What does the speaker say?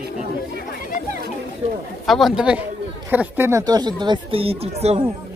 А вон диви, Христина теж диви стоїть у цьому.